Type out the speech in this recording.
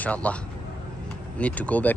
Inshallah. Need to go back.